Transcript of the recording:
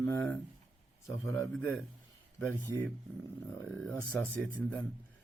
Zafer abi de belki hassasiyetinden.